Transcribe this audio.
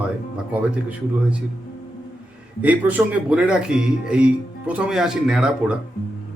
হয় বা কবে থেকে শুরু হয়েছিল? এই প্রসঙ্গে বলে রাখি, এই প্রথমে আসি ন্যাড়া পোড়া।